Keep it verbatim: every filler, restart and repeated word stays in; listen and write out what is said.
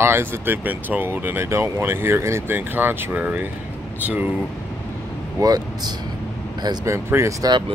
Lies that they've been told, and they don't want to hear anything contrary to what has been pre-established.